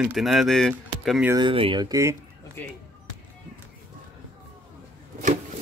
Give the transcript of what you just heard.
Nada de cambio de ley, ¿ok? Ok.